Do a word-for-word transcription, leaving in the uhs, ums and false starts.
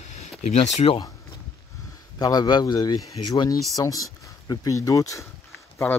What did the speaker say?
Et bien sûr, par là-bas, vous avez Joigny, Sens, le pays d'Hôte. Par là.